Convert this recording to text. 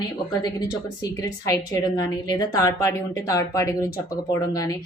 ఒకరి దగ్గర నుంచి ఒకరు సీక్రెట్స్ హైడ్ చేయడం కానీ, లేదా థర్డ్ పార్టీ ఉంటే థర్డ్ పార్టీ గురించి చెప్పకపోవడం కానీ.